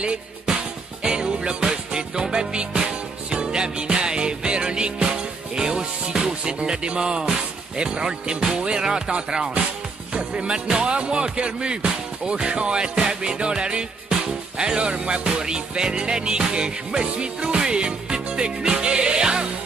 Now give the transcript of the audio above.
Elle ouvre le poste et tombe à pic sur Davina et Véronique. Et aussitôt c'est de la démence. Elle prend le tempo et rentre en transe. Ça fait maintenant un mois qu'elle mue, au champ, à table et dans la rue. Alors moi, pour y faire la nique, je me suis trouvé une petite technique. Et